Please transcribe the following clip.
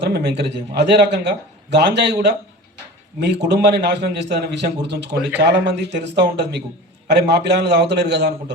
మేము ఎంకరేజ్ చేయము. అదే రకంగా గాంజాయి కూడా మీ కుటుంబాన్ని నాశనం చేస్తుందనే విషయం గుర్తుంచుకోండి. చాలామంది తెలుస్తూ ఉంటుంది మీకు, అరే మా పిల్లలు తాగుతలేరు కదా అనుకుంటారు.